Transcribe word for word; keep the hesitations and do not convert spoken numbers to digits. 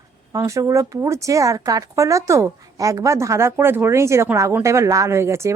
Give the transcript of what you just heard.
মাংসগুলো পুড়ছে, আর কাঠকয়লা তো একবার ধাঁধা করে ধরে নিয়েছে, দেখুন আগুনটা এবার লাল হয়ে গেছে।